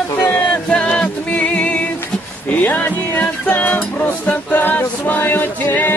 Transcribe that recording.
Этот миг я не отдам просто так свое тело.